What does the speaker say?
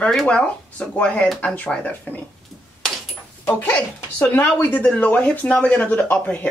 Very well, so go ahead and try that for me. Okay, so now we did the lower hips, now we're gonna do the upper hip.